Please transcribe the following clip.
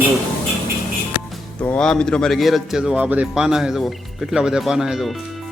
તો આ મિત્રો મારે ગેરેજ છે. જો આ બધા પાના છે, જુઓ કેટલા બધા પાના છે, જુઓ.